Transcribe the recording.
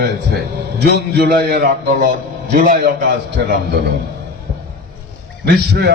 হয়েছে জুন জুলাইয়ের আন্দোলন, জুলাই অগাস্টের আন্দোলন। নিশ্চয়ই।